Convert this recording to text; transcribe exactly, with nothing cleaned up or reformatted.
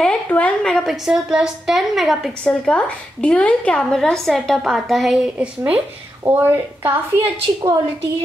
twelve megapixel plus ten megapixel का dual camera setup आता है इसमें और काफ़ी अच्छी क्वालिटी।